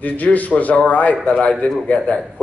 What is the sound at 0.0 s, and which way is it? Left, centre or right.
Speech, left.